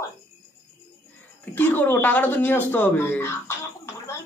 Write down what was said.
কি করবো, টাকাটা তো নিয়ে আসতে হবে। তুই ওরকম ভুলভাল।